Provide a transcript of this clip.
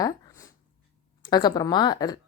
அதுக்கப்புறமா.